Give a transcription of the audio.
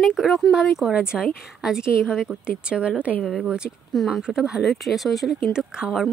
অনেক রকমভাবেই করা যায়। আজকে এইভাবে করতে ইচ্ছা গেলো, তাই এইভাবে করেছি। মাংসটা ভালোই টেস্ট হয়েছিলো, কিন্তু খাওয়ার।